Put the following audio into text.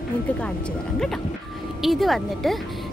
നിങ്ങൾക്ക് കാണിച്ചു തരാം കേട്ടോ. ഇത് വന്നിട്ട്